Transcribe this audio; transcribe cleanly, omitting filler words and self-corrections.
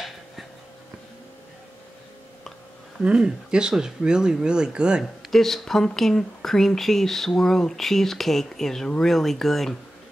This was really, really good. This pumpkin cream cheese swirl cheesecake is really good.